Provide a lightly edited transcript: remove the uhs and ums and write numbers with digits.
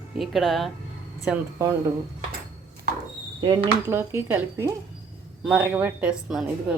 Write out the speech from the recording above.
ఇక్కడ చింతపండు రెండింటిలోకి కలిపి మరగబెట్టేస్తున్నాను. ఇదిగో.